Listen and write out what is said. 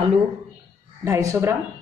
आलू 250 ग्राम।